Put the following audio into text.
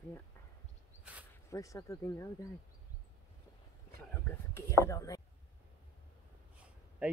Ja. Waar staat dat ding nou daar? Ik zal ook even keren dan. Hey.